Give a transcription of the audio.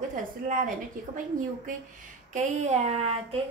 Cái thời Silla này nó chỉ có bấy nhiêu cái.